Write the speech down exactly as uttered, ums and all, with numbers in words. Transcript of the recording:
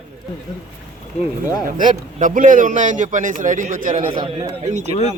అదే డబ్బులు ఏదో ఉన్నాయని చెప్పి అనేసి రైడింగ్కి వచ్చారనేసి అంటున్నారు.